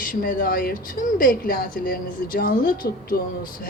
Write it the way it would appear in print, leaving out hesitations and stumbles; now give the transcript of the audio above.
Değişime dair tüm beklentilerinizi canlı tuttuğunuz.